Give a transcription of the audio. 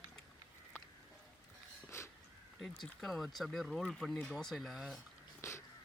அப்படியே சிக்கனை வச்சு அப்படியே ரோல் பண்ணி தோசையில்.